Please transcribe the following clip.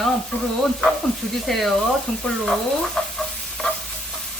불은 조금 줄이세요. 중불로.